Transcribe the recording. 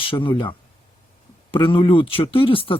нуля. При нулю 400.